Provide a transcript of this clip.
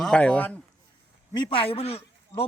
ป้ายบ่ มีป้ายอยู่ มัน